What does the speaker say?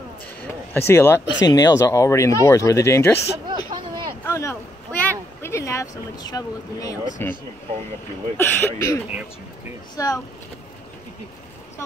I see a lot. I see nails are already in the boards. Were they dangerous? Oh no, we didn't have so much trouble with the nails. I see them crawling up your leg. Now you have ants in your pants. So.